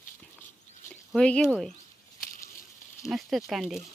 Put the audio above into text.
होय गे होय, मस्त आहेत कांदे.